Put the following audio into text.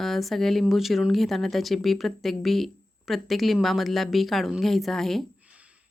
सगळे लिंबू चिरून घेताना त्याचे बी, प्रत्येक लिंबामधला बी काढून घ्यायचा आहे.